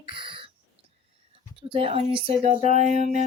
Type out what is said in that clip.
Tutaj oni sobie gadają.